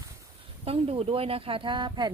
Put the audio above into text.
ต้องดูด้วยนะคะ ถ้าแผ่น